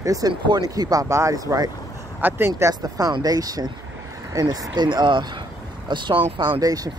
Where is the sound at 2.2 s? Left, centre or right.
Right.